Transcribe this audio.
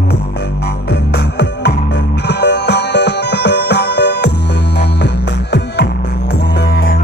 (no speech)